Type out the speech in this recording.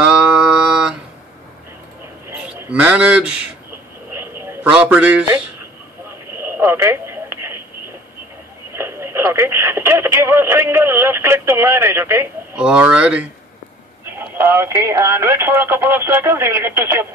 Manage properties. Okay. Okay. Just give a single left click to manage, okay? Alrighty. Okay, and wait for a couple of seconds, you will get to see a